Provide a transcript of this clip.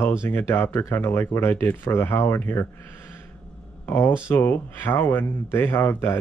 Housing adapter, kind of like what I did for the Howen here. Also, Howen, they have that